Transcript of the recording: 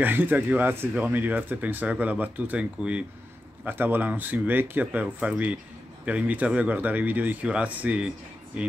Gaeta Chiurazzi, però mi diverte pensare a quella battuta in cui a tavola non si invecchia, per invitarvi a guardare i video di Chiurazzi.